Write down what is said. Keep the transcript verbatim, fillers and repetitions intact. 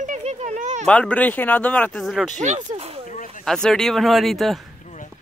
بال برېښي نه دومره تېز لوټ شي. سړي بنوالي ته.